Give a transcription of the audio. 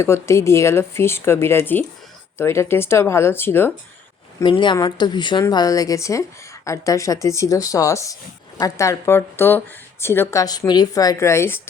করতেই দিয়ে গেল ফিশ কবিরাজি। তো এটা টেস্টটাও ভালো ছিল, মেনলি আমার তো ভীষণ ভালো লেগেছে। আর তার সাথে ছিল সস, আর তারপর তো ছিল কাশ্মীরি ফ্রাইড রাইস।